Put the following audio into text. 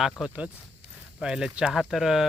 दाखवतोच. पहिलं चहा तर.